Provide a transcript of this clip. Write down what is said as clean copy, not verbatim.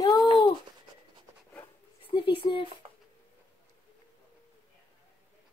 No! Sniffy sniff.